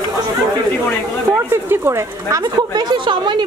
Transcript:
450 করে। আমি খুব বেশি সময় নিব।